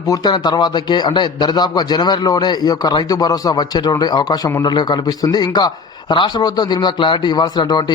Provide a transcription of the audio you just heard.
పూర్తయిన తర్వాతకే, అంటే దరిదాపుగా జనవరిలోనే ఈ యొక్క రైతు భరోసా వచ్చేటువంటి అవకాశం ఉన్నట్లుగా కనిపిస్తుంది. ఇంకా రాష్ట్ర ప్రభుత్వం దీని మీద క్లారిటీ ఇవ్వాల్సినటువంటి.